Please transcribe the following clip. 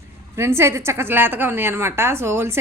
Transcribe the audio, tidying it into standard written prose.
Friends అయితే చక్క లేతగా ఉన్నాయి అనమాట. సో.